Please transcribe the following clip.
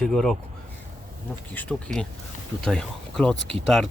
Roku. Nówki sztuki, tutaj klocki, tarcze.